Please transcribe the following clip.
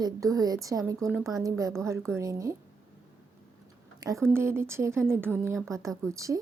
সেদ্ধ হয়েছে, আমি কোনো পানি ব্যবহার করিনি। এখন দিয়ে দিচ্ছি এখানে ধনিয়া পাতা কুচি।